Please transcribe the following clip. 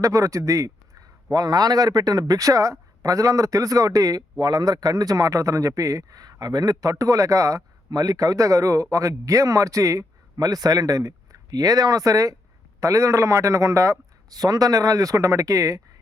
పేరు వచ్చింది. వాళ్ళ నాన్నగారు పెట్టిన భిక్ష ప్రజలందరూ తెలుసు కాబట్టి వాళ్ళందరూ ఖండించి మాట్లాడతారని చెప్పి అవన్నీ తట్టుకోలేక మళ్ళీ కవిత గారు ఒక గేమ్ మార్చి మళ్ళీ సైలెంట్ అయింది. ఏదేమైనా సరే తల్లిదండ్రుల మాట వినకుండా సొంత నిర్ణయాలు తీసుకుంటే మటుకి.